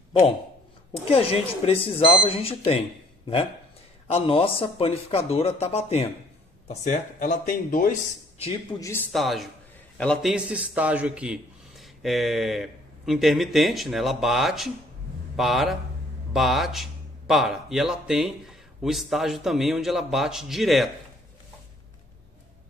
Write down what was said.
Bom, o que a gente precisava, a gente tem, né? A nossa panificadora tá batendo, tá certo? Ela tem dois tipos de estágio. Ela tem esse estágio aqui intermitente, né? Ela bate, para, bate, para. E ela tem o estágio também onde ela bate direto.